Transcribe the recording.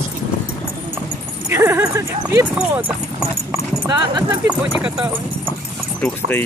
Підвода. Да, нас на підводі катали. Дух стоїть.